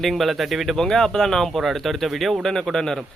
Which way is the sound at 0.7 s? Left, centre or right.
Centre.